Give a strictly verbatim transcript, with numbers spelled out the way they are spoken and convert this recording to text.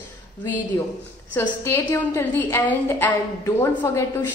video. So stay tuned till the end and don't forget to